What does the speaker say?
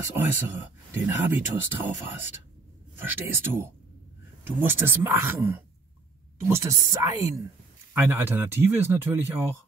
Das Äußere, den Habitus drauf hast. Verstehst du? Du musst es machen. Du musst es sein. Eine Alternative ist natürlich auch,